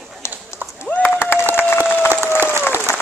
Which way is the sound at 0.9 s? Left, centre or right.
Left.